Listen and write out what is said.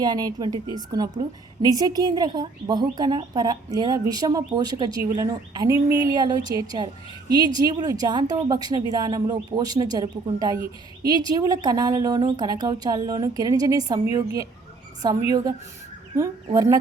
అనేటువంటి తీసుకున్నప్పుడు నిజకేంద్రక బహుకణ పర లేదా విషమ పోషక జీవులను అనిమేలియాలో చేర్చారు. ఈ జీవులు జాంతవ భక్షణ విధానంలో పోషణ జరుపుకుంటాయి. ఈ జీవుల కణాలలోనూ కణకవచాలలోనూ కిరణజన్య సంయోగ వర్ణ.